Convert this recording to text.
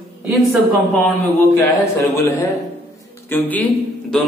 इन सब कंपाउंड में वो क्या है, सोल्यूबल है, क्योंकि दोनों।